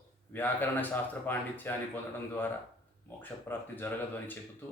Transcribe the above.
వ్యాకరణ శాస్త్ర పాండిత్యాన్ని పొందడం ద్వారా మోక్షప్రాప్తి జరగదు అని చెబుతూ.